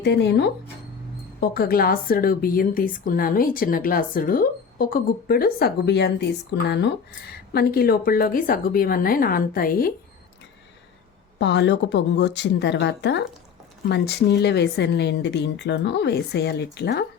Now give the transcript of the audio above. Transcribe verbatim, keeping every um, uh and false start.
అయితే నేను ఒక గ్లాసుడు బియ్యం తీసుకున్నాను. ఈ చిన్న గ్లాసుడు ఒక గుప్పెడు సగ్గు బియ్యాన్ని తీసుకున్నాను. మనకి లోపలలోకి సగ్గు బియ్యం అన్నాయి నానుతాయి. పాలు ఒక పొంగు వచ్చిన తర్వాత మంచినీళ్ళే వేసానులేండి, దీంట్లోనూ వేసేయాలి ఇట్లా.